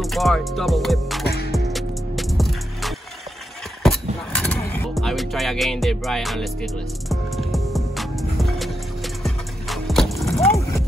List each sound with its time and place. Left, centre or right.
0.0 s music: centre
1.2 s music: left
1.5 s music: centre